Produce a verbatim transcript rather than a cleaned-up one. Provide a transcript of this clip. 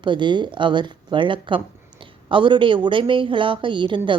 அவர் வழக்கம். அவருடைய உடைமைகளாக இருந்த.